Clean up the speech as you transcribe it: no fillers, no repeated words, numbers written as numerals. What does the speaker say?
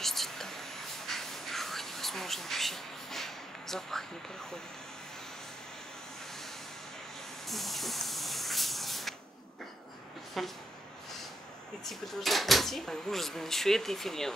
Чистить там. Фух, невозможно вообще. Запах не проходит. Ничего. Я типа должна прийти. Ой, ужас, блин, еще этой фигней.